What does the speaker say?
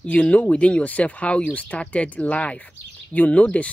You know within yourself how you started life. You know the